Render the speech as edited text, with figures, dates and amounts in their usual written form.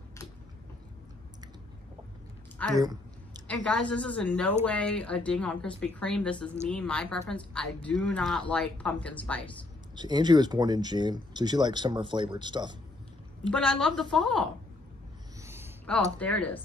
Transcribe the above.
And guys, this is in no way a ding on Krispy Kreme. This is me, my preference. I do not like pumpkin spice. So Angie was born in June, so she likes summer flavored stuff. But I love the fall. Oh, there it is.